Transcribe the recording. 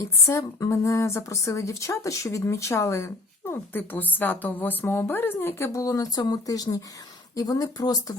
І це мене запросили дівчата, що відмічали, ну, типу, свято 8 березня, яке було на цьому тижні. І вони просто